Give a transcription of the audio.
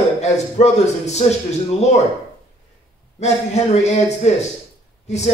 As brothers and sisters in the Lord. Matthew Henry adds this. He says,